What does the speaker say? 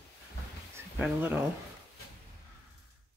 So we've got a little